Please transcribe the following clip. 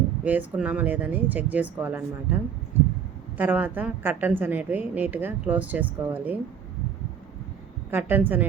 వేసుకున్నామా లేదని చెక్ చేసుకోవాలన్నమాట. తర్వాత కర్టన్స్ అనేటివి నీట్గా క్లోజ్ చేసుకోవాలి. కర్టన్స్ అనేవి.